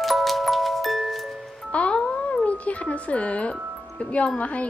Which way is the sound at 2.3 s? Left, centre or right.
Left.